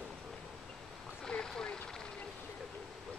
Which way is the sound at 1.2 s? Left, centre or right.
Centre.